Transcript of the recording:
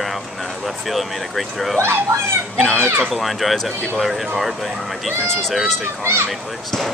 Out in left field and made a great throw. And, you know, I had a couple line drives that people ever hit hard, but you know, my defense was there, stayed calm, and made plays.